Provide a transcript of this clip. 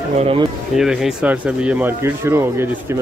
और हम ये देखें इस साइड से भी ये मार्केट शुरू हो गई जिसकी मैं।